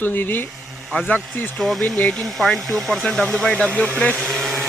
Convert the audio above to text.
ఇది azoxystrobin 18.2% W/W plus.